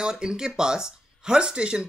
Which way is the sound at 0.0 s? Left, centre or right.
Centre.